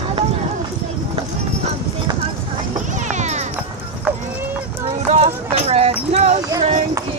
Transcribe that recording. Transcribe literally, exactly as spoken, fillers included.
Rudolph the red-nosed reindeer.